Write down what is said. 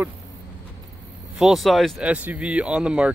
Full-sized SUV on the market.